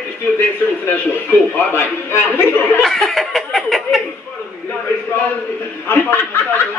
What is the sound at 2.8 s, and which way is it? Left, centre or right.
Snicker, centre.